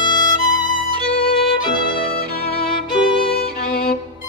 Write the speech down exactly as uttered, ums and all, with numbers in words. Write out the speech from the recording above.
(no speech)